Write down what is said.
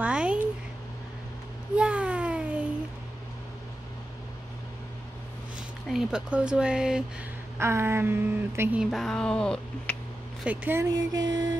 Yay! I need to put clothes away. I'm thinking about fake tanning again.